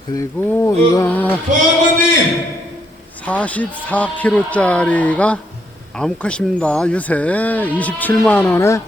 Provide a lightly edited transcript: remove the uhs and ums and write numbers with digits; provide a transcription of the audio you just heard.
그리고 이거 44kg짜리가 암컷입니다. 유세 27만원에.